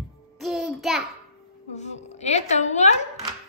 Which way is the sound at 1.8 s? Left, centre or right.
Centre.